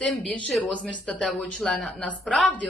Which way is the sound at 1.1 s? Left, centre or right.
Left.